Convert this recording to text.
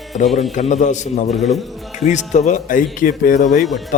Reverend Kannadasan அவர்களும் கிறிஸ்தவ ஐக்கிய பேரவை வட்டார.